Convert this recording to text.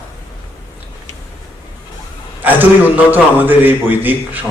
এতই উন্নত আমাদের এই বৈদিক।